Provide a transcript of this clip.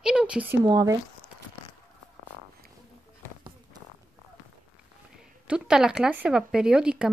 E non ci si muove. Tutta la classe va periodicamente.